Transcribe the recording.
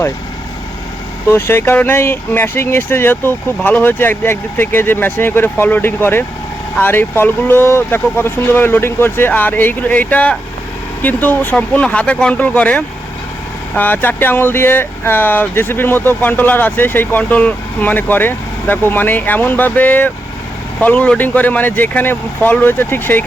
হয়। তো সেই কারণেই মেশিন এসছে যেহেতু খুব ভালো হয়েছে একদিক থেকে, যে মেশিনে করে ফল লোডিং করে। আর এই ফলগুলো দেখো কত সুন্দরভাবে লোডিং করছে। আর এইটা কিন্তু সম্পূর্ণ হাতে কন্ট্রোল করে, চারটে আঙুল দিয়ে জেসিবির মতো কন্ট্রোলার আছে, সেই কন্ট্রোল মানে করে। দেখো মানে এমনভাবে ফলগুলো লোডিং করে, মানে যেখানে ফল রয়েছে ঠিক সেই।